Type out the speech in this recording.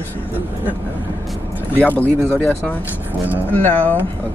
Do you all believe in zodiac signs? No. No.